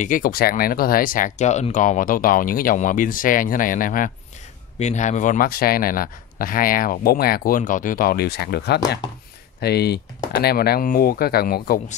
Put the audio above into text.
Thì cái cục sạc này nó có thể sạc cho Inco và Total những cái dòng mà pin xe như thế này anh em ha. Pin 20V Max xe này là 2A và 4A của Inco Total đều sạc được hết nha. Thì anh em mà đang mua cái cần một cái cục.